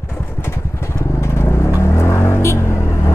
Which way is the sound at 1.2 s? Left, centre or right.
Left.